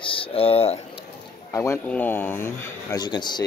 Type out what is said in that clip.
I went long, as you can see.